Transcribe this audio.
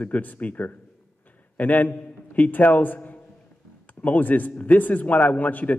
A good speaker. And then he tells Moses, this is what I want you to